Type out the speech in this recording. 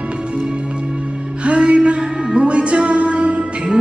去吧，無謂再停。